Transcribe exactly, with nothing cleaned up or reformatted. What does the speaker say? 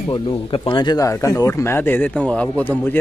बोलूं कि पाँच हजार का नोट मैं दे देता हूँ आपको, तो मुझे।